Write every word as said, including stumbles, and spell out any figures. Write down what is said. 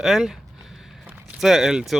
L. C L це.